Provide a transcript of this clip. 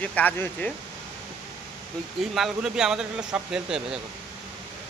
যে কাজ হয়েছে, তো এই মালগুলো দিয়ে আমাদের হলো সব ফেলতে হবে। দেখো।